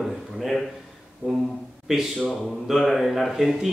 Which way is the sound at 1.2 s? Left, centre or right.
Right.